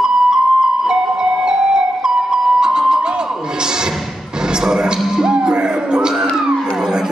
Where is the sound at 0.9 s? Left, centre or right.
Centre.